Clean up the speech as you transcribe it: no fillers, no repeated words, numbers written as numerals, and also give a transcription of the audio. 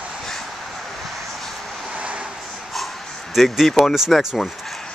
Dig deep on this next one.